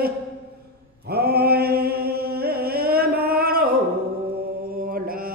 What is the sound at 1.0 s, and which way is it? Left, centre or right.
Mantra, right.